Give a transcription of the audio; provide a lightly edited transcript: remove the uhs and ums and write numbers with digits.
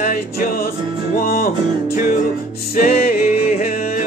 I just want to say.